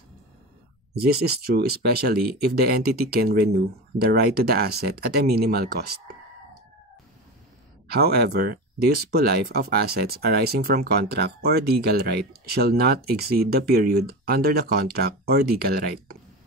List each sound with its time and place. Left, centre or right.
1.0 s speech: right
7.9 s speech: right